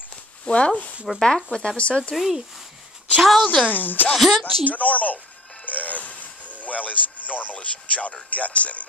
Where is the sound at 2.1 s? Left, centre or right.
Centre.